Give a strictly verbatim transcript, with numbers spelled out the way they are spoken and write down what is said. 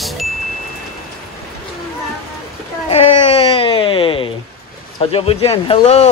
Hey! 好久不见， Hello.